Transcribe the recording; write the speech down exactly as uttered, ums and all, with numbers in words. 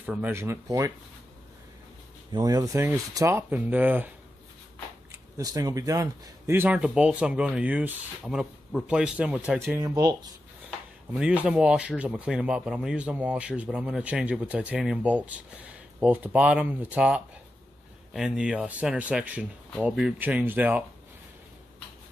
For measurement point. The only other thing is the top, and uh, this thing will be done. These aren't the bolts I'm gonna use. I'm gonna replace them with titanium bolts. I'm gonna use them washers. I'm gonna clean them up, but I'm gonna use them washers, but I'm gonna change it with titanium bolts. Both the bottom, the top, and the uh, center section will all be changed out.